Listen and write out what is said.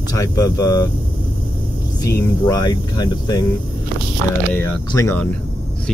Type of themed ride kind of thing, and a Klingon.